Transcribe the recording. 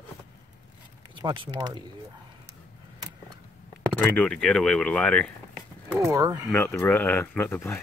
It's much more easier. We can do it the ghetto way with a lighter. Or melt the blade.